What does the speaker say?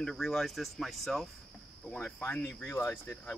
To realize this myself, but when I finally realized it, I